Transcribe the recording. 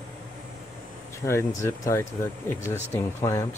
Try and zip tie to the existing clamps.